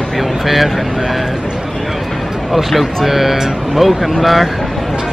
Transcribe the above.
Weer omver en alles loopt omhoog en omlaag.